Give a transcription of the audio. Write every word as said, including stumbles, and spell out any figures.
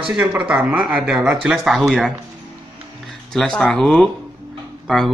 Yang pertama adalah jelas tahu ya. Jelas tahu, tahu.